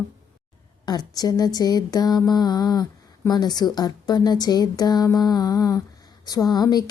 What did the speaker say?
అర్చన చేద్దామా, మనసు అర్పణ చేద్దామా స్వామికి.